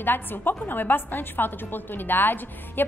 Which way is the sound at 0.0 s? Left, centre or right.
Left.